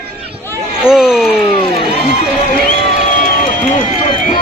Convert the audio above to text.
ও।